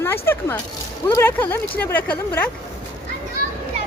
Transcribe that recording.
Anlaştık mı? Bunu bırakalım, içine bırakalım, bırak.